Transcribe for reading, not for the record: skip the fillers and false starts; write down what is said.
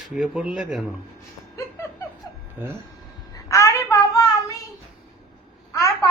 শুয়ে পড়লে কেন? হ্যাঁ। আরে বাবা, আমি আর।